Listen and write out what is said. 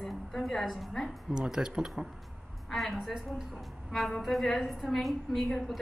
Notan Viagens, né? Notéis.com. Ah, é, notéis.com. Mas Notan Viagens também migra pro